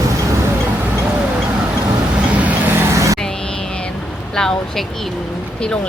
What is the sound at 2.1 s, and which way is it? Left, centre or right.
Vehicle, centre.